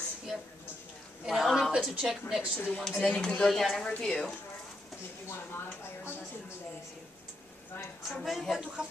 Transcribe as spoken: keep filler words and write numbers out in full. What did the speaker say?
Yep. And it only Wow. puts a check next to the ones that And then you can go down and review. If you wanna modify your Oh, this is really easy. So where you want to have.